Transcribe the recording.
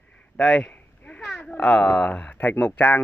Đây, ở Thạch Mộc Trang.